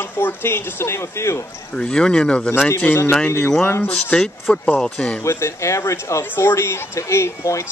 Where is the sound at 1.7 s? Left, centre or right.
Centre.